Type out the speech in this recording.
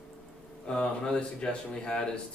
Another suggestion we had is